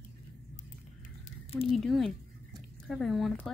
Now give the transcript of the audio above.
What are you doing? Carver, you want to play?